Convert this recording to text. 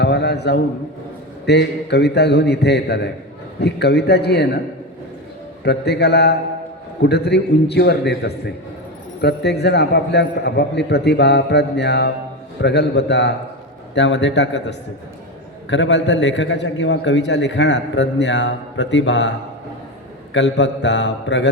गावाला जाऊन ते कविता घेऊन इथे येतात आहे. ही कविता जी आहे ना, प्रत्येकाला कुठेतरी उंचीवर नेत असते. प्रत्येकजण आपापली प्रतिभा, प्रज्ञा, प्रगल्भता त्यामध्ये टाकत असतो. खरं पाहिलं तर लेखकाच्या किंवा कवीच्या लिखाणात प्रज्ञा, प्रतिभा, कल्पकता,.